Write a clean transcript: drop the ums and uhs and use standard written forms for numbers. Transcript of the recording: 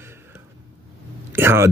How